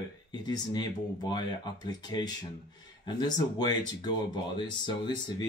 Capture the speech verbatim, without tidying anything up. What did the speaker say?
It is enabled via application, and there's a way to go about this. So this